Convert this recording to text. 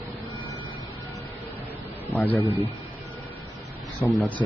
माझ्या घरी सोमनाथ.